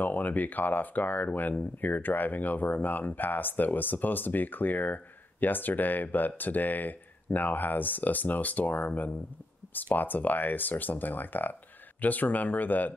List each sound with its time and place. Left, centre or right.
0.0 s speech: left